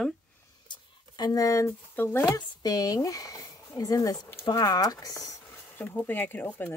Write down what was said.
And then the last thing is in this box, which I'm hoping I can open.